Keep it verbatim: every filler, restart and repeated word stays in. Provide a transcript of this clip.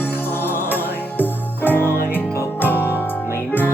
คอย คอยก็ก็ไม่มา